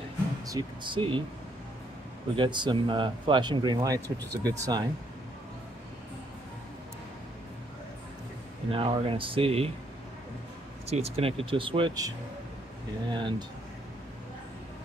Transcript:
As you can see, we got some flashing green lights, which is a good sign. And now we're going to see it's connected to a switch, and